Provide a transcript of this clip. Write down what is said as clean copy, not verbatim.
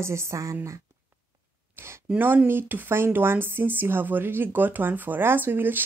Sana. No need to find one since you have already got one for us. We will.